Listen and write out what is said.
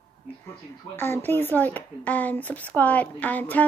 And please like and subscribe and turn